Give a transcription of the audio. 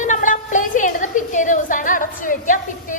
നമ്മൾ അപ്ലൈ ചെയ്യേണ്ടത് പിറ്റേ ദിവസമാണ്. അടച്ചു വെക്കുക. പിറ്റേ